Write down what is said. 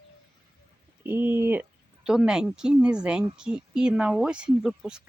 І тоненький, низенький, і на осінь.